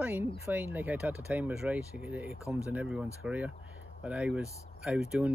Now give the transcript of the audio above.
Fine. Like, I thought the time was right. It comes in everyone's career, but I was doing.